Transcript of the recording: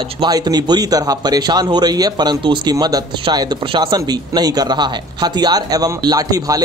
वह इतनी बुरी तरह परेशान हो रही है, परंतु उसकी मदद शायद प्रशासन भी नहीं कर रहा है। हथियार एवं लाठी भाले।